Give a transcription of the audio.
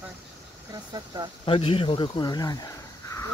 Красота. А дерево какое, глянь.